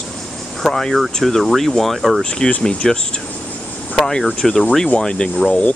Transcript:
Prior to the rewind, or excuse me, just prior to the rewinding roll.